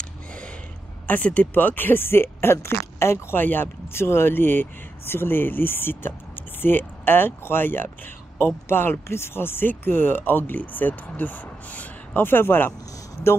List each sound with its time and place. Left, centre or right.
1.0 s speech: left